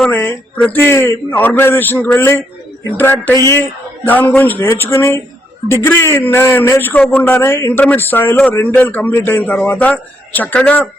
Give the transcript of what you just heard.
ప్రతి ఆర్గనైజేషన్కి వెళ్ళి ఇంటరాక్ట్ అయ్యి దాని గురించి నేర్చుకుని డిగ్రీ నేర్చుకోకుండానే ఇంటర్మీడియట్ స్థాయిలో 2 ఏళ్ళు కంప్లీట్ అయిన తర్వాత చక్కగా.